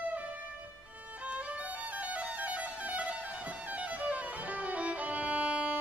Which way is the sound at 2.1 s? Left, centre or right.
Right.